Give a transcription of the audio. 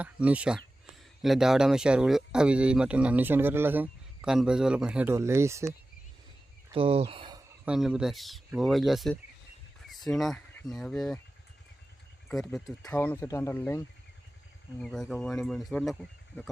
નિશાન, એટલે દાવડામાં ચાર ઓળીઓ આવી જાય એ માટેના નિશાન કરેલા છે. કાન બાજુવાલા પણ હેઠો લઈ છે. તો ફાઇનલી બધા વવાઈ ગયા છે સીણા ને હવે ઘર બધું થવાનું છે. ટાંડા લઈને હું કાંઈક વાણી બણી છોડ નાખું. એટલે.